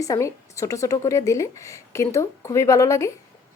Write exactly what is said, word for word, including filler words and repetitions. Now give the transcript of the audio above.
আমি ছোট ছোট করে দিলে কিন্তু খুবই ভালো লাগে।